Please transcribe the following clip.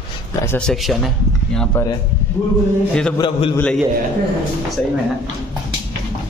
ऐसा सेक्शन है यहाँ पर है, ये तो पूरा भूल भुलैया है यार, सही में है।